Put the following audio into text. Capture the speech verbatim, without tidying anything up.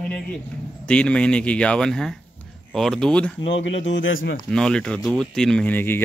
महीने की। तीन महीने की गावन है और दूध नौ किलो दूध है इसमें। नौ लीटर दूध, तीन महीने की।